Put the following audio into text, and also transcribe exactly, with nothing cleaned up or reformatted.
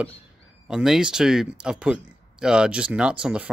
On these two, I've put uh, just nuts on the front.